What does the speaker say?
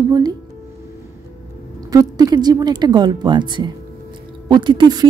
বলি। প্রত্যেকের জীবনে একটা গল্প আছে। অতীতে।